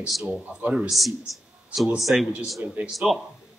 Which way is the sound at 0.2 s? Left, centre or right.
Right.